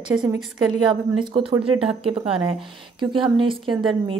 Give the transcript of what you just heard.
अच्छे से मिक्स कर लिया। अब हमने इसको थोड़ी देर ढक के पकाना है क्योंकि हमने इसके अंदर।